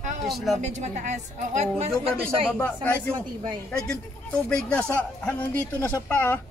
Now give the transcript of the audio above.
Slab. Oo, medyo mataas. Oo, at Oo, doon kami sa baba. Kahit Sa mas matibay. Kahit yung tubig na sa, hanggang dito na sa paa.